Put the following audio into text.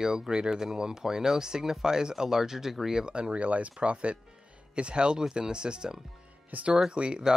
Greater than 1.0 signifies a larger degree of unrealized profit is held within the system. Historically,